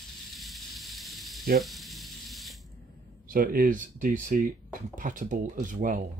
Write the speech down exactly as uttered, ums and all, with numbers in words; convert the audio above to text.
Yep. So it is D C compatible as well.